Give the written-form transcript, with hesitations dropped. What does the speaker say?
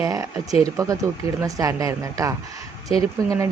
ചെരുപ്പൊക്കെ തൂക്കിയിടുന്ന സ്റ്റാൻഡായിരുന്നു കേട്ടോ. ചെരുപ്പ് ഇങ്ങനെ.